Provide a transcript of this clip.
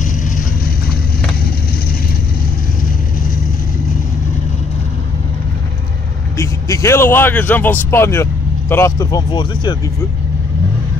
Die gele wagens zijn van Spanje. Daarachter van voor, zit je? Die...